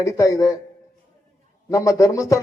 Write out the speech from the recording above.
ನಡೀತಾ ಇದೆ. ನಮ್ಮ ಧರ್ಮಸ್ಥಳ.